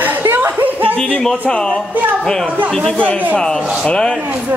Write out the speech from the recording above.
弟弟你莫吵哦，哎，弟弟不能吵，好来。